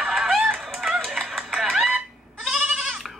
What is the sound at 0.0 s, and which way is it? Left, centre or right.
Fowl, centre.